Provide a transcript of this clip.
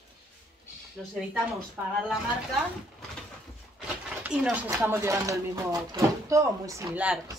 Nos evitamos pagar la marca y nos estamos llevando el mismo producto o muy similar.